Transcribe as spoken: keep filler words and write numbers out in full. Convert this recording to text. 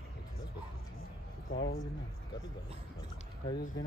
Կարող գնամ։ Կռիվ է։ Ես գնամ։